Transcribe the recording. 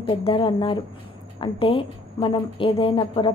పెద్దలు అన్నారు. అంటే మనం ఏదైనా.